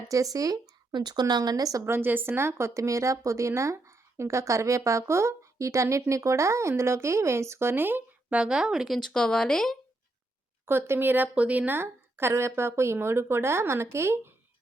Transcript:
చేసి ఉంచుకున్నాం కండి. శుభ్రం చేసిన కొత్తిమీర, పుదీనా, ఇంకా కరివేపాకు వీటన్నిటిని కూడా ఇందులోకి వేసుకొని బాగా ఉడికించుకోవాలి. కొత్తిమీర, పుదీనా, కరివేపాకు ఈ మూడు కూడా మనకి.